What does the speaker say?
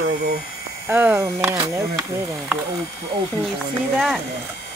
Oh man, no kidding. For old Can you see that?